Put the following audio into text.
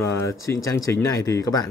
Trang chính này thì các bạn.